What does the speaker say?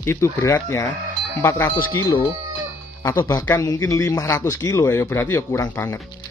itu beratnya 400 kilo atau bahkan mungkin 500 kilo ya, berarti ya kurang banget.